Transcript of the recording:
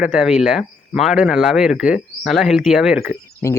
தேவையில்லை. மாடு நல்லாவே இருக்குது, நல்லா ஹெல்த்தியாகவே இருக்குது. நீங்கள்.